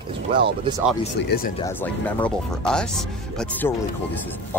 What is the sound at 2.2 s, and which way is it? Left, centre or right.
Speech, centre.